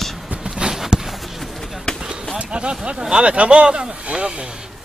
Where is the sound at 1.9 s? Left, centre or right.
Centre.